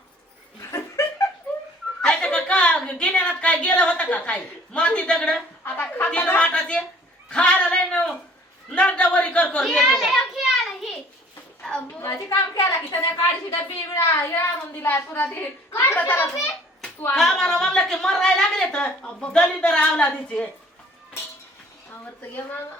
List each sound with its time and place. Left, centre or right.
0.7 s laughter: left
2.0 s a woman's voice: centre
5.6 s a child's voice: left
7.3 s a sound: centre
8.7 s a woman's voice: centre
9.6 s a sound: centre
12.0 s a woman's voice: left
17.2 s a woman's voice: centre
22.2 s a child's voice: left